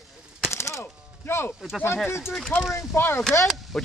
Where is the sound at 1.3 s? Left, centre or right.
Left.